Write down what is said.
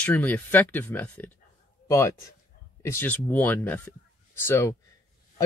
Extremely effective method, but it's just one method. So I